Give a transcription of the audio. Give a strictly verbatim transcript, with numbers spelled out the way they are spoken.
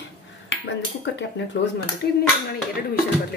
ಬಂದು cooker ಕ್ಯಾಪ್ನ close ಮಾಡಿಬಿಟ್ಟು ಇದನ್ನ ನಾನು ಎರಡು ವಿಷಲ್ ಬರಲಿ.